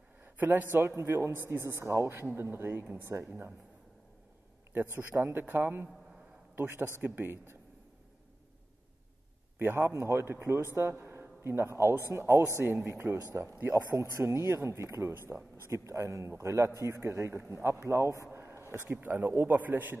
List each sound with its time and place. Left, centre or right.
0.2 s a man's voice: right
4.7 s a man's voice: right
9.6 s a man's voice: right
18.9 s a man's voice: right